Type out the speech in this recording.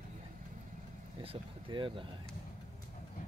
ये सब खदेड़ रहा है।